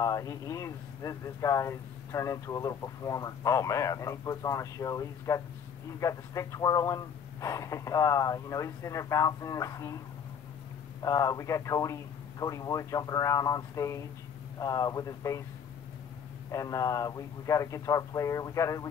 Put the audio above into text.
This guy's turned into a little performer. Oh man! And he puts on a show. He's got the stick twirling. You know, he's sitting there bouncing in his seat. We got Cody Wood jumping around on stage with his bass, and we got a guitar player. We got